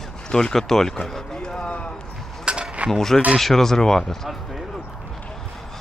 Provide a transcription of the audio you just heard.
Только-только. Но уже вещи разрывают.